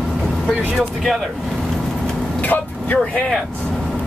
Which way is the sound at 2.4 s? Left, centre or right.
Left.